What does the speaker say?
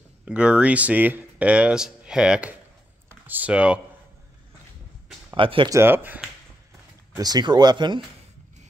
Greasy as heck. So I picked up the secret weapon.